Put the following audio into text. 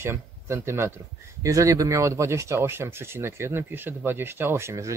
cm. Jeżeli by miała 28,1, piszę 28. Jeżeli